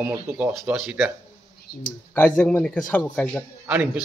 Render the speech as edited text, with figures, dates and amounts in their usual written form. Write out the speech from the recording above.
Omor tuka 88 ta. Kaijakmani khe sabo kaijak? Ani.